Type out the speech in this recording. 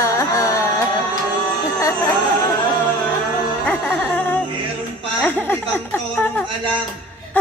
Meron pa akong ibang tonong alam.